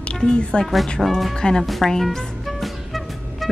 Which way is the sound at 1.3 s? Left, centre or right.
Left.